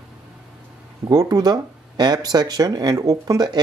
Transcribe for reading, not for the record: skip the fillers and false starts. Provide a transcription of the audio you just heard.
Go to the app section and open the